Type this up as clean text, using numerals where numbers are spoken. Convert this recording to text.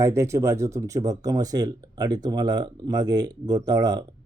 कायद्याची बाजू तुमची भक्कम असेल आणि तुम्हाला मागे गोतावळा.